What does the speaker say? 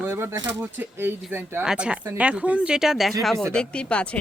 তো এবার দেখাবো হচ্ছে এই ডিজাইনটা। আচ্ছা, এখন যেটা দেখাবো দেখতেই পাচ্ছেন।